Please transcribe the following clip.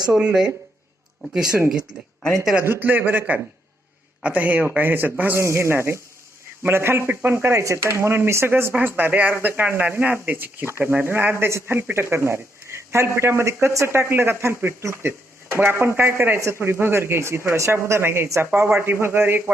सोललंय, किसून घेतलंय आणि त्याला धुतलंय बरं का मी. आता हे हो का ह्याच्यात भाजून घेणार आहे. मला थालपीठ पण करायचे तर म्हणून मी सगळंच भाजणार आहे. अर्ध काढणार आहे ना अर्ध्याची खीर करणार आहे ना अर्ध्याची थालपीठं करणार आहे. थालपीठामध्ये कच्चं टाकलं का थालपीठ तुटते. मग आपण काय करायचं, थोडी भगर घ्यायची, थोडा साबुदाणा घ्यायचा, पाववाटी भगर एक.